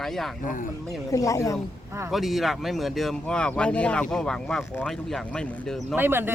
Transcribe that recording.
ลายอย่างเนาะมันไม่เหมือน ขึ้นหลายอย่าง เดิมก็ดีละไม่เหมือนเดิมเพราะว่าวันนี้เราก็หวังว่าขอให้ทุกอย่างไม่เหมือนเดิมเนาะ ไม่เหมือนเดิม